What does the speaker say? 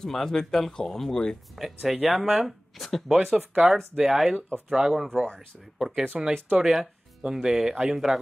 Más vete al home, güey. Se llama Voice of Cards, The Isle of Dragon Roars, porque es una historia donde hay un dragón.